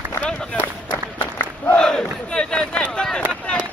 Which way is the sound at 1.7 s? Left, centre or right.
Centre.